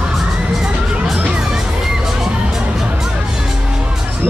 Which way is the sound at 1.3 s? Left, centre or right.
Centre.